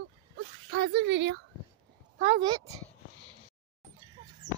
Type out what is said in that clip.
Pause the video. Pause it.